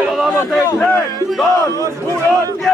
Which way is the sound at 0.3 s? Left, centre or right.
Left.